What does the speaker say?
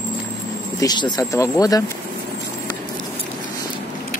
2020 года.